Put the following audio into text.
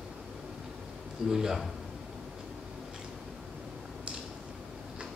ดูอย่าง